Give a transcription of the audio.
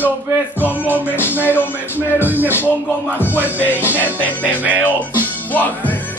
Lo ves como me esmero, me esmero y me pongo más fuerte, inerte te veo. Fuck.